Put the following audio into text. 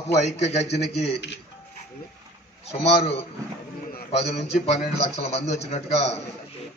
ఐక్య గర్జనకి సుమారు 10 నుంచి 12 లక్షల మంది వచ్చినట్టుగా.